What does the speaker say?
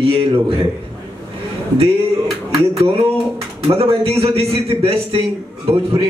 ये लोग है दे ये दोनों, मतलब I think so this is the best thing Bhojpuri.